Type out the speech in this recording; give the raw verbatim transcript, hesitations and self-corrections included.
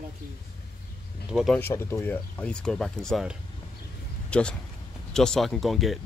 Well, don't shut the door yet. I need to go back inside. Just, just so I can go and get.